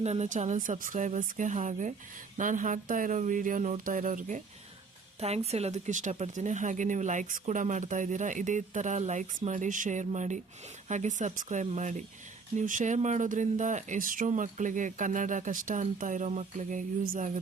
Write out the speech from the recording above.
ನನ್ನ ಚಾನಲ್ ಸಬ್ಸ್ಕ್ರೈಬರ್ಸ್ಗೆ ಹಾಗೆ ನಾನು ಹಾಕ್ತಾ ಇರೋ ವಿಡಿಯೋ ನೋಡ್ತಾ ಇರೋರಿಗೆ thanks ಹೇಳೋದಕ್ಕೆ ಇಷ್ಟಪಡ್ತೀನಿ. ಹಾಗೆ ನೀವು ಲೈಕ್ಸ್ ಕೂಡ ಮಾಡ್ತಾ ಇದ್ದೀರಾ. ಇದೇ ಥರ ಲೈಕ್ಸ್ ಮಾಡಿ, ಶೇರ್ ಮಾಡಿ, ಹಾಗೆ ಸಬ್ಸ್ಕ್ರೈಬ್ ಮಾಡಿ. ನೀವು ಶೇರ್ ಮಾಡೋದ್ರಿಂದ ಎಷ್ಟೋ ಮಕ್ಕಳಿಗೆ, ಕನ್ನಡ ಕಷ್ಟ ಅಂತ ಇರೋ ಮಕ್ಕಳಿಗೆ ಯೂಸ್ ಆಗುತ್ತೆ.